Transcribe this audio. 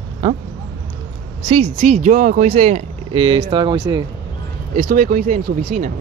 ¿Ah? Sí, yo, como dice, estaba, como dice, estuve, como dice, en su oficina.